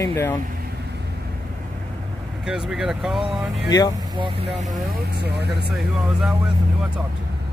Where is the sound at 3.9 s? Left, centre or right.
Right.